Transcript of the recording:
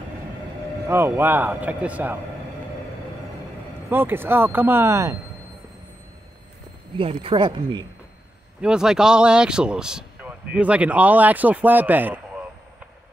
Oh wow, check this out. Focus. Oh, come on. You gotta be crapping me. It was like all axles. It was like an all-axle flatbed.